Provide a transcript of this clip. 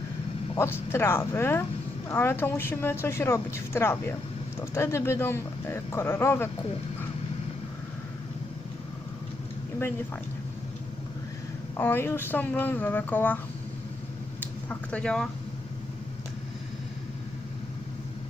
Od trawy, ale to musimy coś robić w trawie. To wtedy będą kolorowe kółka. I będzie fajnie. O, już są brązowe koła. Tak to działa.